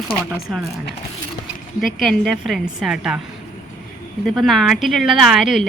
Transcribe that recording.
ഫോട്ടോസുകൾ കാണാം. ഇതൊക്കെ എന്റെ ഫ്രണ്ട്സാട്ടോ. ഇതിപ്പോൾ നാട്ടിലുള്ളത് ആരുമില്ല.